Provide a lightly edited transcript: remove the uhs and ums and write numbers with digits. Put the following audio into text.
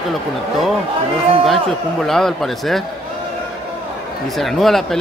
Que lo conectó. Primero fue un gancho, después un volado al parecer. Y se reanuda la pelea.